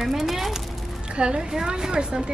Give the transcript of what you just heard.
Permanent color hair on you or something.